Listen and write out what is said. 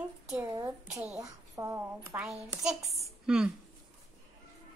2, 3, 4, 5, 6.